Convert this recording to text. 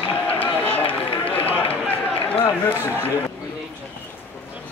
Well, merci.